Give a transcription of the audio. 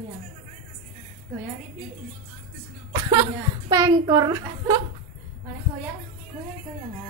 Goyang. Goyang Riti. Goyang. Pengkor. Mana goyang? Goyang goyang.